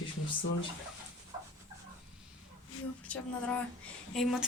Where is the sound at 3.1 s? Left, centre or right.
Centre.